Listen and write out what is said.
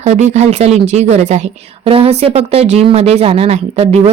अधिक हालचालींची गरज आहे. रहस्य फक्त जिममध्ये जाणं नाही, तर दिवस.